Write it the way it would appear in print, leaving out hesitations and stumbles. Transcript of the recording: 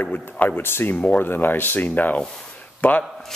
I would see more than I see now. But